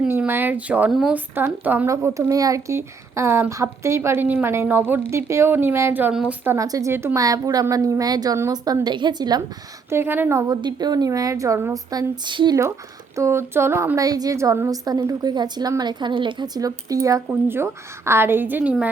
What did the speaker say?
নিমাইয়ের জন্মস্থান। তো আমরা প্রথমেই আর কি ভাবতেই পারিনি, মানে নবদ্বীপেও নিমাইয়ের জন্মস্থান আছে। যেহেতু মায়াপুর আমরা নিমাইয়ের জন্মস্থান দেখেছিলাম, তো এখানে নবদ্বীপেও নিমাইয়ের জন্মস্থান ছিল। তো চলো আমরা এই যে জন্মস্থানে ঢুকে গেছিলাম, আর এখানে লেখা ছিল প্রিয়া কুঞ্জ। আর এই যে নিমাইয়ের।